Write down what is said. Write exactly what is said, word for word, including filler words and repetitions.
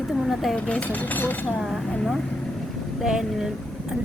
Dito muna tayo, guys, nag-upo sa ano, dahil ang